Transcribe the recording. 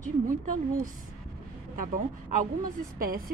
De muita luz, tá bom? Algumas espécies.